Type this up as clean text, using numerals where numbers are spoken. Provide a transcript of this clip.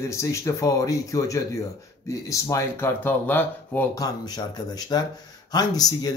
Gelirse işte favori iki hoca diyor. Bir İsmail Kartal'la Volkan'mış arkadaşlar. Hangisi gelir?